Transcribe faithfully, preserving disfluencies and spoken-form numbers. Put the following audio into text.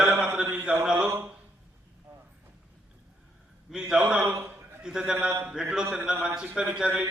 मात्र मी जाऊन आलो मी जाऊन आलो तिथं त्यांना भेटलो, त्यांना मानसिकता विचारली.